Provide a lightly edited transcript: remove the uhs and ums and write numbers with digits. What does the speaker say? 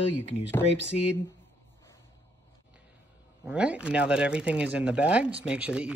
You can use grapeseed. All right, now that everything is in the bag, just make sure that you